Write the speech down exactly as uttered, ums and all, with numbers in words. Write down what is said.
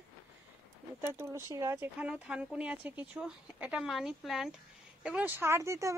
এটা তুলসী গাছ, এখানেও থানকুনি আছে কিছু, এটা মানি প্ল্যান্ট। এগুলো সার দিতে হবে।